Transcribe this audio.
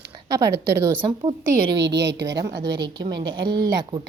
അപ്പോൾ അടുത്തൊരു ദിവസം പുതിയൊരു വീഡിയോ ആയിട്ട് വരാം. അതുവരേക്കും എന്റെ എല്ലാ കൂട്ടുകാർക്കും.